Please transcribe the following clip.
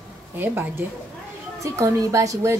Ẹ̀ bàjẹ́. Tí kan ní bá ṣe wedding.